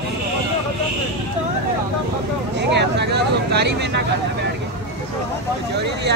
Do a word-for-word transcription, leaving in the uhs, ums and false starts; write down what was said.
ये कह सकता तू अफ्तारी में ना करना बैठ के कचौरी।